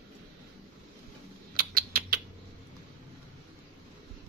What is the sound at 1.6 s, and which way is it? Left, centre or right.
Rodents, right.